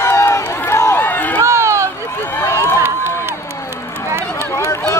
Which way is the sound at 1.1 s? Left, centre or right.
Left.